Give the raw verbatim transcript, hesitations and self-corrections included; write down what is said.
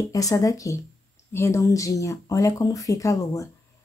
Essa daqui, redondinha, olha como fica a lua.